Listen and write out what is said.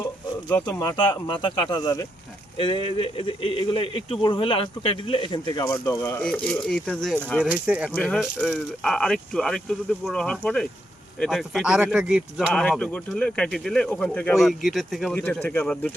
যত মাথা মাথা কাটা যাবে, এগুলো একটু বড় হলে আরেকটু কেটে দিলে এখান থেকে আবার ডগা। এইটা যে বের হয়েছে এখন বের হয়ে, আরেকটু যদি বড় হওয়ার পরে এটা কেটে আর একটা গিট যখন হবে, আরেকটু গিট হলে কেটে দিলে ওখান থেকে আবার ওই গিটের থেকে আবার গিটের থেকে আবার দুটো।